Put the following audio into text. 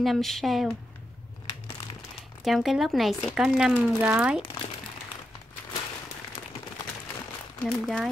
5 sao. Trong cái lớp này sẽ có 5 gói. 5 gói.